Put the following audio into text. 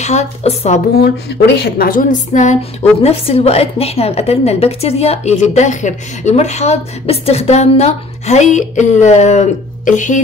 الصابون وريحة معجون الأسنان، وبنفس الوقت نحن قتلنا البكتيريا اللي بداخل المرحاض باستخدامنا هي الحيلة.